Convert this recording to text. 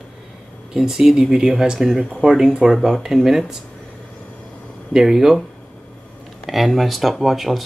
You can see the video has been recording for about 10 minutes. There you go. And my stopwatch also